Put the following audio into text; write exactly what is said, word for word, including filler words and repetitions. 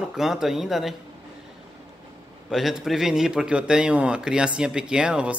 No canto ainda, né? Pra gente prevenir, porque eu tenho uma criancinha pequena.